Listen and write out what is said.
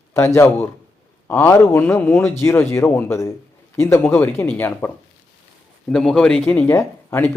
தஞ்சாவூர் 613009. இந்த முகவரிக்கு நீங்கள் அனுப்பணும். இந்த முகவரிக்கு நீங்கள் அனுப்பி.